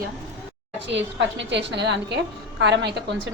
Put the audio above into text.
పచ్చిమిర్చి చేసిన కదా, అందుకే కారం అయితే కొంచెం.